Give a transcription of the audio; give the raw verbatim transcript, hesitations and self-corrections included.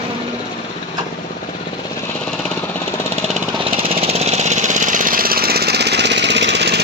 (no speech)